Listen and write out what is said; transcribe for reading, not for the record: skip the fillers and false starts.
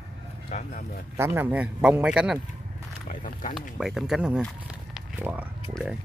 8 năm rồi. 8 năm ha. Bông mấy cánh anh? 7 8 cánh. 7 8 cánh không ha. Wow, để.